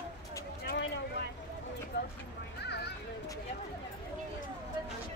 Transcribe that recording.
Now I know why only ghosts and lions live.